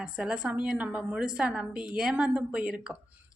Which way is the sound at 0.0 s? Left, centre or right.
Centre.